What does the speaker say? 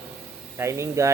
Timing guys.